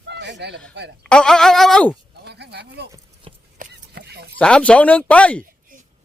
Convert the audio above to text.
เอาเอาเอาเอาเอา สามสองหนึ่งไป